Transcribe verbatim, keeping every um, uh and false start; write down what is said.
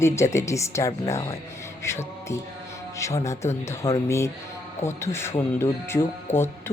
যাতে ডিস্টার্ব না হয়। সত্যি সনাতন ধর্মের কত সৌন্দর্য, কত।